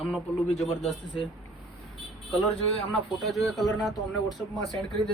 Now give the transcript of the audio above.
આમનો પલ્લુ બી જબરદસ્ત છે. કલર જોઈએ, આમના ફોટા જોઈએ કલરના, તો અમને વોટ્સઅપમાં સેન્ડ કરી.